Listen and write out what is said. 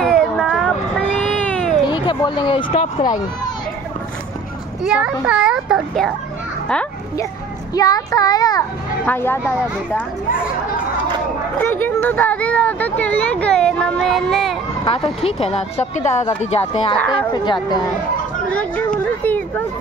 ना प्लीज। ठीक है, बोल देंगे, स्टॉप क्राइंग। याद आया था क्या? हाँ? याद आया? हाँ, याद आया बेटा। लेकिन तो दादी दादा चले गए ना मैंने। हाँ तो ठीक है ना, सबके दादा दादी जाते हैं, आते हैं, फिर जाते हैं। लेकिन मुझे।